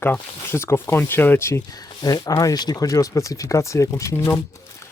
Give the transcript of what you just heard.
Wszystko w kącie leci. A jeśli chodzi o specyfikację jakąś inną,